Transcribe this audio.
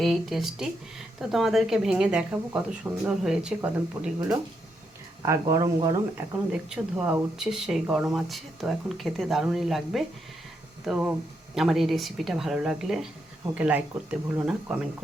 এই টেস্টি। তো তোমাদেরকে ভেঙে দেখাবো কত সুন্দর হয়েছে কদমপুলিগুলো। আর গরম গরম এখনও দেখছো ধোয়া উঠছে, সেই গরম আছে। তো এখন খেতে দারুণই লাগবে। তো আমার এই রেসিপিটা ভালো লাগলে আমাকে লাইক করতে ভুলো না, কমেন্ট।